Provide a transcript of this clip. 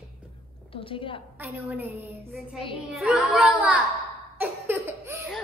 Don't take it out. I know what it is. You're taking it out. Fruit roll up.